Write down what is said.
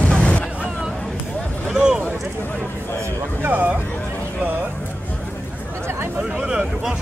Hallo. Ja, ja. Bitte einmal. Alles Gute, du warst.